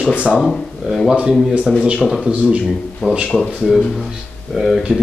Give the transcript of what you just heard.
Przykład sam, łatwiej mi jest nawiązać kontakt z ludźmi, bo na przykład kiedy